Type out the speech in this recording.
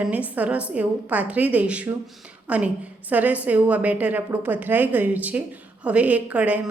સરસ એવું પાથરી દઈશું અને સરસ એવું આ બેટર આપણું પથરાઈ ગયું છે. હવે એક કઢાઈમાં.